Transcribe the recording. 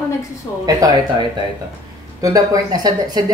Nagsusorry. Ito. To the point na sa